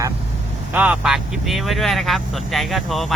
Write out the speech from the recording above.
ก็ฝากคลิปนี้ไว้ด้วยนะครับ สนใจก็โทรมา